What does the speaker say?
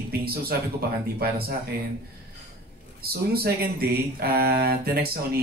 So sabi ko baka hindi para sa akin. So yung second day, the next ako ni